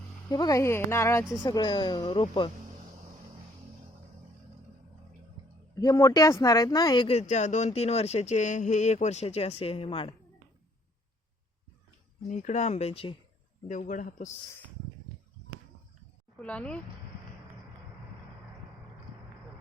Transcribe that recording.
हे बघा, हे नारळाचे सगळं रोप. हे मोठे असणार आहेत ना, एक 2-3 वर्षाचे, हे एक वर्षाचे असे हे माड. आणि इकडं आंब्याचे, देवगड हापूस फुलांनी.